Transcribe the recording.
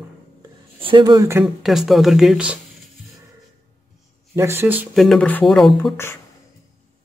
Same way we can test the other gates. Next is pin number 4 output.